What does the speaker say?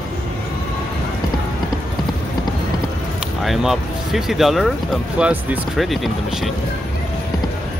I am up $50 and plus this credit in the machine.